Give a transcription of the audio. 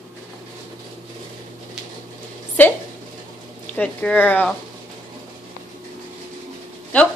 Sit. Good girl. Nope.